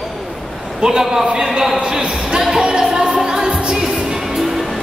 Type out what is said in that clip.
Wunderbar, vielen Dank. Tschüss. Danke, das war's von uns. Tschüss.